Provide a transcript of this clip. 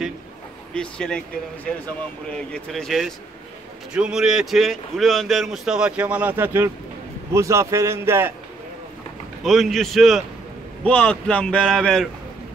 Biz çelenklerimizi her zaman buraya getireceğiz. Cumhuriyeti Ulu Önder Mustafa Kemal Atatürk bu zaferinde öncüsü bu halkla beraber.